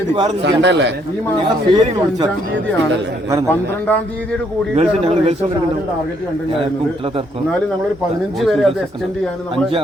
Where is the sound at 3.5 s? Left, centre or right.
Centre.